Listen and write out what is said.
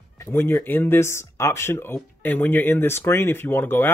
And when you're in this option and when you're in this screen, if you want to go out,